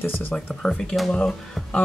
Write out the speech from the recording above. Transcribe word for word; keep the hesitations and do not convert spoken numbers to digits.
This is like the perfect yellow. Um,